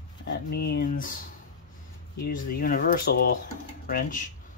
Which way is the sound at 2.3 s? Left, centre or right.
Left.